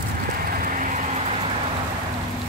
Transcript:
(no speech)